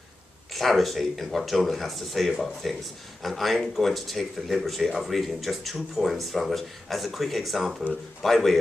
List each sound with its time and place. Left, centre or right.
0.5 s speech: centre